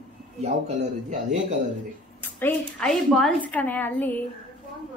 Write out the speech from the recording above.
ಯಾವ ಕಲರ್ ಇದೆಯಾ ಅದೇ ಕಲರ್ ಇದೆ. ಏ, I balls ಕಣೆ ಅಲ್ಲಿ.